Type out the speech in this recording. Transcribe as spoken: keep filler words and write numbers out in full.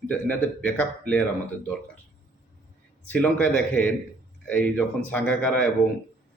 এনাদের backup player আমাদের দরকার। শ্রীলঙ্কায় দেখেন, এই যখন সাঙ্গাকারা এবং